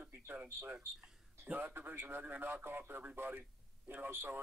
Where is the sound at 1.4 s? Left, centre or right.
Right.